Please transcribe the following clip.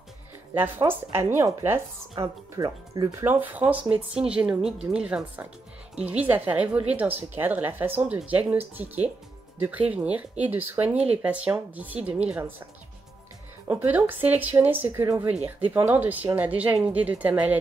La France a mis en place un plan, le plan France Médecine Génomique 2025. Il vise à faire évoluer dans ce cadre la façon de diagnostiquer, de prévenir et de soigner les patients d'ici 2025. On peut donc sélectionner ce que l'on veut lire, dépendant de si l'on a déjà une idée de ta maladie.